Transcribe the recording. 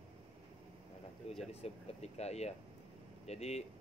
Nah, itu jadi ketika iya. Jadi.